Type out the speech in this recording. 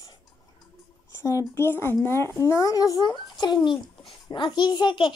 Sobre pies al mar. No, no son 3000. Aquí dice que.